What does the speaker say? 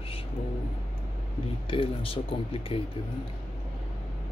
So detailed and so complicated, huh?